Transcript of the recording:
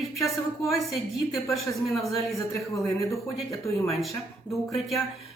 Під час евакуації діти, перша зміна взагалі за 3 хвилини доходять, а то і менше до укриття.